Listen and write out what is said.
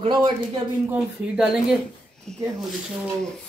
पकड़ा हुआ है, ठीक है। अभी इनको हम फीड डालेंगे, ठीक है। वो देखिए वो।